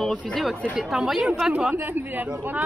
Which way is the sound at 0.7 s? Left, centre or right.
Centre.